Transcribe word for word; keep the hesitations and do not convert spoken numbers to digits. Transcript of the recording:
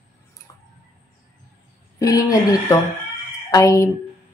Feeling niya dito ay.